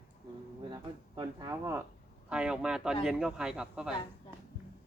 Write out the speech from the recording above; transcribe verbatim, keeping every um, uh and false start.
อืมเวลาเขาตอนเช้าก็พายออกมาตอนเย็นก็พายกลับเข้าไป จ้ะจ้ะ